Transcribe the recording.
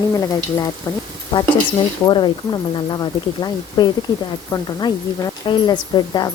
மிளகாய் தூள் ஆட் பண்ணி பச்சை ஸ்மெல் போகிற வரைக்கும் நம்ம நல்லா வதக்கிக்கலாம். இப்போ எதுக்கு இதை ஆட் பண்ணுறோன்னா, ஈவனாக கையில் ஸ்ப்ரெட்.